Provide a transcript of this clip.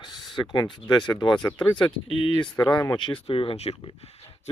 Секунд 10, 20, 30 і стираємо чистою ганчіркою.